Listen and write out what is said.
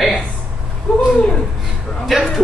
Woohoo! Death.